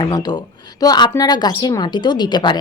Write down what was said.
মতো। তো আপনারা গাছের মাটিতেও দিতে পারেন।